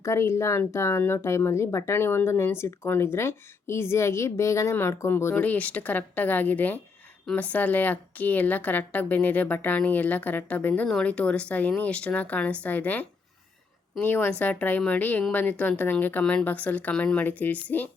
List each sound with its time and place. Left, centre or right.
0.0 s a woman's voice: left